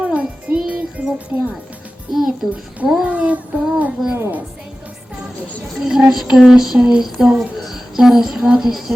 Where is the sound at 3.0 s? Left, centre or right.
Right.